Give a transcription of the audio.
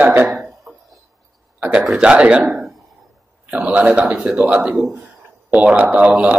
Akeh akeh bercake kan. Ya mulane tadi setoat iku ora tau.